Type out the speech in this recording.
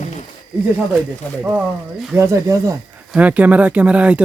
এই যে সাদা, এই যে সাদা, দেখা যায়, দেখা যায়। হ্যাঁ, ক্যামেরা ক্যামেরা।